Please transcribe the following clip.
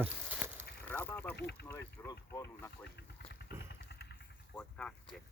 Прабаба бухнулась з розгону на коліна. Отак, як.